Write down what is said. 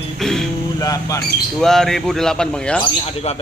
2008. 2008 Bang ya. Platnya AD.